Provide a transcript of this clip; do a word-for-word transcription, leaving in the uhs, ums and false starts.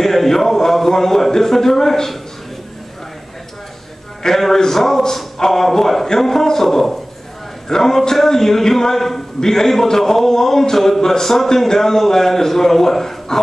And y'all are going what? Different directions. And results are what? Impossible. And I'm gonna tell you, you might be able to hold on to it, but something down the line is gonna what?